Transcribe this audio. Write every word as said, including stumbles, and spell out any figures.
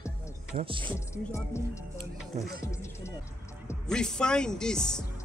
Ja? Refine this.